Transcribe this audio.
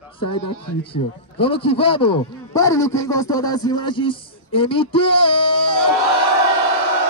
Sai daqui, tio. Vamos que vamos! Barulho quem gostou das rimas de MT!